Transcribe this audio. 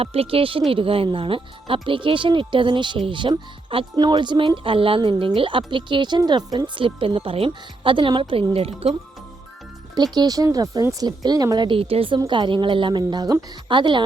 Application ഇടുക എന്നാണ്. Application ഇട്ടതിന് ശേഷം അക്നോളജ്മെൻറ്റ് അല്ലാന്നുണ്ടെങ്കിൽ application reference slip എന്ന് പറയും. അത് നമ്മൾ പ്രിന്റ് എടുക്കും. ആപ്ലിക്കേഷൻ റെഫറൻസ് സ്ലിപ്പിൽ നമ്മളെ ഡീറ്റെയിൽസും കാര്യങ്ങളെല്ലാം ഉണ്ടാകും. അതിലാണ്.